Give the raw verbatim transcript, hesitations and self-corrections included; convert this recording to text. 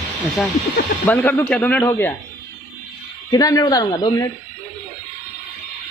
ऐसा बंद कर दूँ क्या? दो मिनट हो गया। कितना मिनट उतारूंगा? दो मिनट।